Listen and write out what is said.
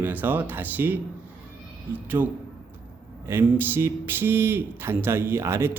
그래서 다시 이쪽 MCP 단자 이 아래쪽.